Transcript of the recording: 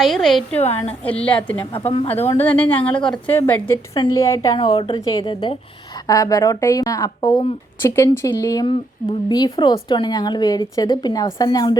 High റേറ്റുമാണ് എല്ലാത്തിനും. അപ്പം അതുകൊണ്ട് തന്നെ ഞങ്ങൾ കുറച്ച് ബഡ്ജറ്റ് ഫ്രണ്ട്ലി ആയിട്ടാണ് ഓർഡർ ചെയ്തത്. പൊറോട്ടയും അപ്പവും ചിക്കൻ ചില്ലിയും ബീഫ് റോസ്റ്റുമാണ് ഞങ്ങൾ മേടിച്ചത്. പിന്നെ അവസാനം ഞങ്ങൾ.